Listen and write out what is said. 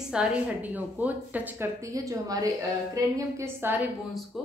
सारी हड्डियों को टच करती है, जो हमारे क्रेनियम के सारे बोन्स को।